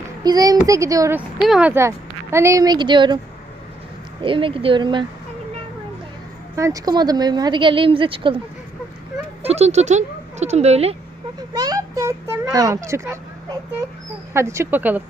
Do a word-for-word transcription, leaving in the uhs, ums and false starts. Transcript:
Biz evimize gidiyoruz. Değil mi Hazel? Ben evime gidiyorum. Evime gidiyorum ben. Ben çıkamadım evime. Hadi gel evimize çıkalım. Tutun tutun. Tutun böyle. Tamam çık. Hadi çık bakalım.